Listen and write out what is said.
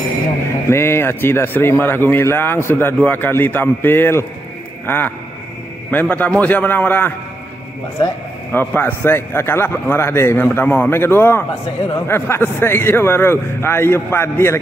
Ni Aci Dasri Marah Gumilang sudah dua kali tampil. Ah, main partamo sia manang, Marah? Pak Sek. Oh, Pak Sek. Ah, kalah Marah deh main partamo. Main kaduo? Pak Sek yo. Eh, Pak Sek yo baru. Ayo padiah lah.